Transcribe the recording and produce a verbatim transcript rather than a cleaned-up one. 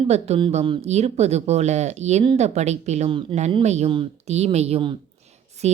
இன்ப துன்பம் இருப்பது போல எந்த படைப்பிலும் நன்மையும் தீமையும்.